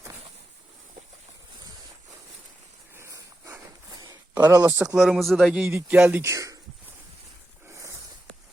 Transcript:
Kara lastiklerimizi de giydik geldik.